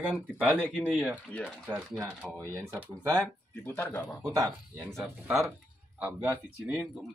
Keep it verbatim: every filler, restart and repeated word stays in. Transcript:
Kan dibalik gini ya. Iya. Seharusnya. Oh iya, ini saya saya diputar nggak apa-apa. Putar. Ya, ini saya putar. Alhamdulillah di sini untuk.